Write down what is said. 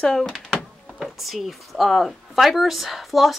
So let's see, fibers, floss.